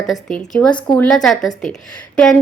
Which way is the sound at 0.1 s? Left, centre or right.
Centre.